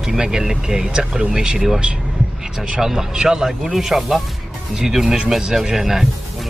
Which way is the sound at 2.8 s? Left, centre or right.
Centre.